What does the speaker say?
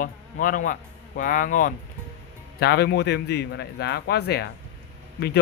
Ngon không ạ? Quá ngon. Chả phải mua thêm gì mà lại giá quá rẻ. Bình thường.